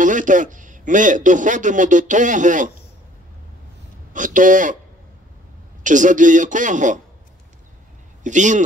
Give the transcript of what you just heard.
Митрополита, ми доходимо до того, хто чи задля якого він.